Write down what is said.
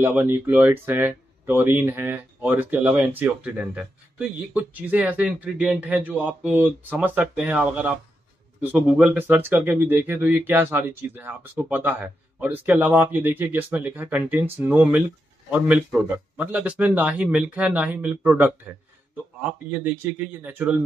अलावा न्यूक्लियोइड्स है, टोरिन है और इसके अलावा एंटीऑक्सीडेंट है। तो ये कुछ चीज़ें ऐसे इंग्रेडिएंट हैं जो आप समझ सकते हैं। अगर आप इसको गूगल पे सर्च करके भी देखें तो ये क्या सारी चीज़ें हैं, आप इसको पता है। और इसके अलावा आप ये देखिए कि इसमें लिखा है contains no milk और मिल्क प्रोडक्ट, मतलब इसमें ना ही मिल्क है ना ही मिल्क प्रोडक्ट है। तो आप ये देखिए कि ये नेचुरल।